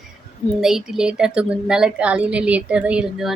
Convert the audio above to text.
Night லேட்டாக தூங்குனதுனால காலையில் லேட்டாக தான் எழுந்து.